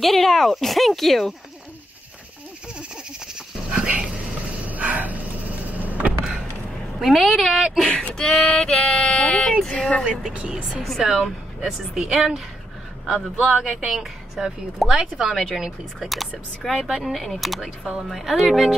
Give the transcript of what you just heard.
Get it out. Thank you. Okay. We made it. We did it. What did I do with the keys? So this is the end of the vlog, I think. So if you'd like to follow my journey, please click the subscribe button. And if you'd like to follow my other adventures,